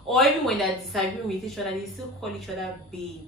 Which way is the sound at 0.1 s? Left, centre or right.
Centre.